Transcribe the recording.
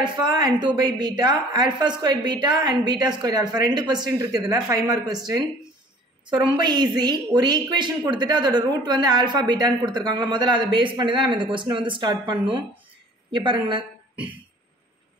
Alpha and 2 by beta, alpha square beta and beta square alpha. ரெண்டு question இருக்குது இதில், 5 mark question. So ரொம்ப easy. ஒரு equation கொடுத்துட்டு அதோட ரூட் வந்து ஆல்ஃபா பீட்டான்னு கொடுத்துருக்காங்களா, முதல்ல அதை பேஸ் பண்ணி தான் நம்ம இந்த கொஸ்டினை வந்து ஸ்டார்ட் பண்ணணும். இங்கே பாருங்களேன்.